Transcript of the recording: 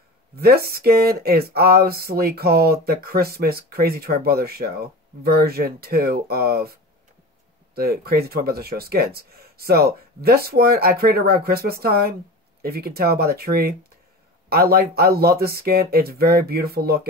This skin is obviously called the Christmas Crazy Twin Brothers Show, version 2 of the Crazy Twin Brothers Show skins. So this one I created around Christmas time, if you can tell by the tree. I love this skin. It's very beautiful looking.